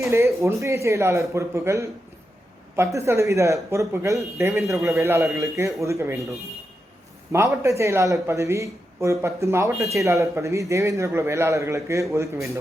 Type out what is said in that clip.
ஒன்றிய செயலாளர் பொறுப்புகள் 10% பொறுப்புகள் தேவேந்திரகுல வேளாளர்களுக்கு ஒதுக்க வேண்டும். மாவட்ட செயலாளர் பதவி ஒரு 10 மாவட்ட செயலாளர் பதவி தேவேந்திரகுல வேளாளர்களுக்கு ஒதுக்க வேண்டும்.